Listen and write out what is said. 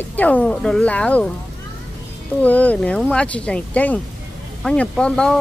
Cho đồ lão tôi nếu mà chỉ chẳng chăng anh nhập bao đâu.